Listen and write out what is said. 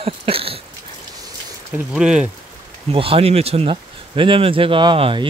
그래서 물에 뭐 한이 맺혔나? 왜냐면 제가 이